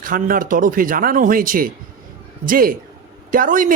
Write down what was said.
খান্নার তরফে জানানো হয়েছে যে 13ই মে।